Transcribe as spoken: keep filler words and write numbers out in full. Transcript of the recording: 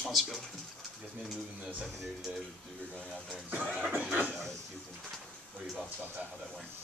Responsibility. You guys made a move in the secondary today with Duger going out there and uh, Houston. What are your thoughts about that, how that went?